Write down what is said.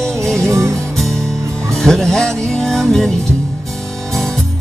Could have had him any day.